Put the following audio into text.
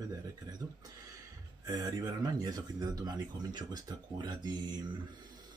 Vedere, credo. Arriverà il magnesio, quindi da domani comincio questa cura di.